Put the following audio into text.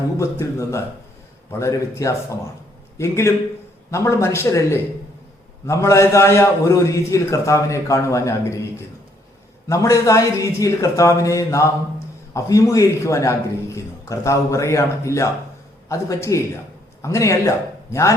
രൂപത്തിൽ നിന്ന് വളരെ വ്യത്യാസമാണ്. എങ്കിലും നമ്മൾ മനുഷ്യരല്ലേ? നമ്മളേതായ ഓരോ രീതിയിൽ കർത്താവിനെ കാണുവാൻ ആഗ്രഹിക്കുന്നു. നമ്മുടേതായ രീതിയിൽ കർത്താവിനെ നാം അഭിമുഖീകരിക്കുവാൻ ആഗ്രഹിക്കുന്നു. കർത്താവ് പറയുകയാണ്, ഇല്ല, അത് പറ്റുകയില്ല, അങ്ങനെയല്ല, ഞാൻ.